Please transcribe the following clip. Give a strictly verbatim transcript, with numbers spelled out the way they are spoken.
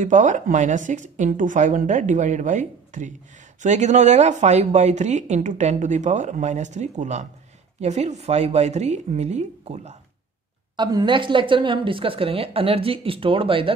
Power minus six into five hundred divided by three. So ये कितना हो जाएगा? Five by three into ten to the power minus three coulomb या फिर five by three milli coulomb. अब next lecture में हम discuss करेंगे energy stored by the.